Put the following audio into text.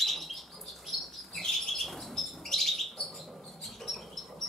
(no speech)